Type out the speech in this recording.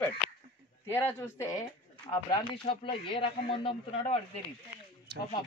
తీరా చూస్తే ఆ బ్రాందీ షాప్లో ఏ రకం మందు అమ్ముతున్నాడో వాడికి తెలియదు. పాపం.